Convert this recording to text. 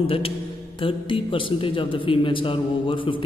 That 30% of the females are over 50.